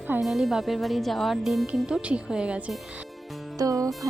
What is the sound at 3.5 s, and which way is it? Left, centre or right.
Music, right.